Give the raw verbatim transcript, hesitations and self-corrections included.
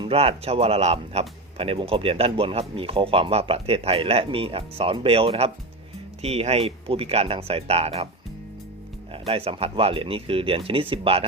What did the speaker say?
ราชวรารามครับภายในวงขอบเหรียญด้านบนครับมีข้อความว่าประเทศไทย และมีอักษรเบรลนะครับ ที่ให้ผู้พิการทางสายตานะครับ ได้สัมผัสว่าเหรียญนี้คือเหรียญชนิด สิบ บาท